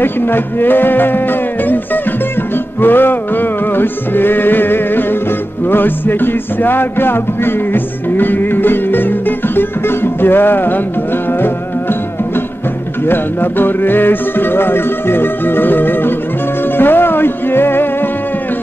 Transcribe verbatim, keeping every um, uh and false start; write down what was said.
Ξέχναγες πόσες, πώς έχεις αγαπήσει για να, για να μπορέσω κι εγώ το.